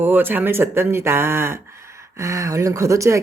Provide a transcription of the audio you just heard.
잠을 잤답니다. 아, 얼른 걷어줘야.